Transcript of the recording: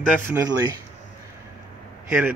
Definitely hit it.